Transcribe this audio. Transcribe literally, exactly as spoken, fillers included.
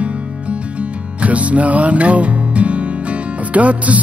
'Cause now I know I've got to.